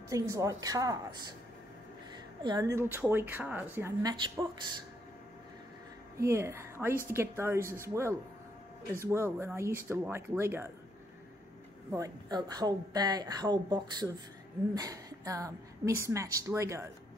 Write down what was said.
Things like cars, you know, little toy cars, you know, Matchbox. Yeah, I used to get those as well, and I used to like Lego, like a whole bag, a whole box of mismatched Lego.